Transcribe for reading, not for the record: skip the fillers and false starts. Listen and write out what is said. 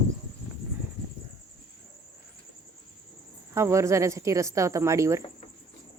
हा वर जाण्यासाठी रस्ता होता माडीवर.